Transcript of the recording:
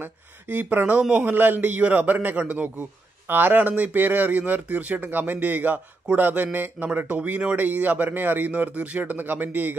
ഈ പ്രണവ് മോഹൻലാലിന്റെ ഈ ഒരു അപരനെ കണ്ടു നോക്കൂ. ആരാണെന്ന് ഈ പേര് അറിയുന്നവർ തീർച്ചയായിട്ടും കമൻറ്റ് ചെയ്യുക. കൂടാതെ തന്നെ നമ്മുടെ ടൊവിനോയുടെ ഈ അപരനെ അറിയുന്നവർ തീർച്ചയായിട്ടും ഒന്ന് കമൻറ്റ് ചെയ്യുക.